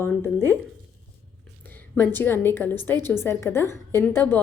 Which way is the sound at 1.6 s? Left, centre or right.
Left.